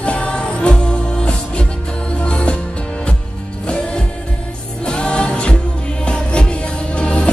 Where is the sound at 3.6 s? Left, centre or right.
Centre.